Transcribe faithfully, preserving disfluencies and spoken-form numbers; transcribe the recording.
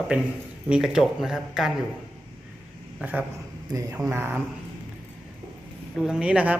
เป็นมีกระจกนะครับกั้นอยู่ นะครับ นี่ห้องน้ำ ดูตรงนี้นะครับ